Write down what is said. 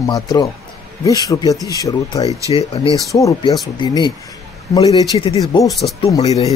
માત્ર 20 રૂપિયાથી શરૂ થાય છે અને 100 રૂપિયા સુધીની મળી રહી છે, તેથી બહુ સસ્તું મળી રહે.